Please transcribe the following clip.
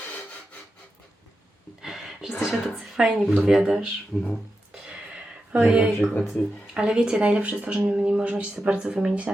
Że jesteśmy tacy fajni, powiadasz. No. Ojejku. Na przykład Ale wiecie, najlepsze jest to, że my nie możemy się za bardzo wymienić.